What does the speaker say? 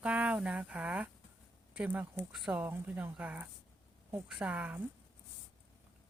69นะคะ เจมัก62พี่น้องค่ะ63